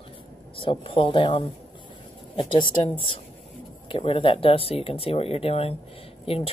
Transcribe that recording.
So pull down a distance, get rid of that dust so you can see what you're doing. You can